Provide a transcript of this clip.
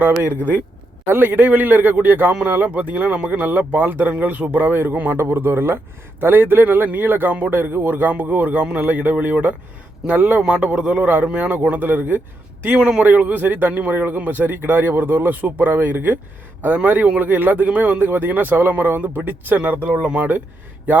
இருக்குது. நல்ல இடைவெளியில் இருக்கக்கூடிய காம்புனால பார்த்தீங்கன்னா நமக்கு நல்ல பால் திறன்கள் சூப்பராகவே இருக்கும். மாட்டை பொறுத்தவரையில் தலையத்திலே நல்ல நீள காம்போட இருக்குது. ஒரு காம்புக்கு ஒரு காம்பு நல்ல இடைவெளியோட நல்ல மாட்டை பொறுத்தவரை ஒரு அருமையான குணத்தில் இருக்குது. தீவன முறைகளுக்கும் சரி, தண்ணி முறைகளுக்கும் சரி, கிடாரியை பொறுத்தவரையில் சூப்பராகவே இருக்குது. அதே மாதிரி உங்களுக்கு எல்லாத்துக்குமே வந்து பார்த்திங்கன்னா செவலை மரம் வந்து பிடிச்ச நிறத்தில் உள்ள மாடு.